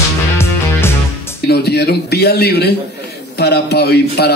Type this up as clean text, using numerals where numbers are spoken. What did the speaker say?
Nos dieron vía libre para